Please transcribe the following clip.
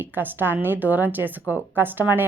కష్టాన్ని దూరం చేసుకో. కష్టమనే.